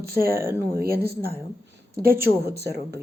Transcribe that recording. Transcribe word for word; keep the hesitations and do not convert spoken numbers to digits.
Це, ну, я не знаю, для чого це робити.